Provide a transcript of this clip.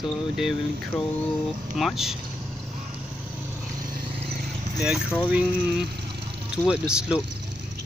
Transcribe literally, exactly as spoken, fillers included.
So they will grow much. They are growing toward the slope.